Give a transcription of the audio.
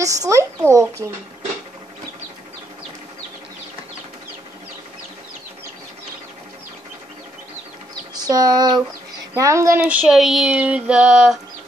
Sleepwalking. So now I'm going to show you the